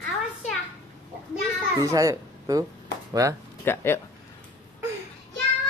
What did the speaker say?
Awas ya. Bisa. Bisa yuk. Tuh. Wah, tiga, yuk. Ya.